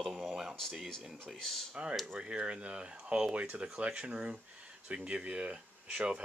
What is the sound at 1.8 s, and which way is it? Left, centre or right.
Speech, right.